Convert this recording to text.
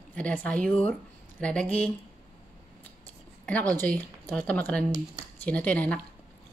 Ada sayur, ada daging. Enak loh cuy. Ternyata makanan Cina itu enak-enak.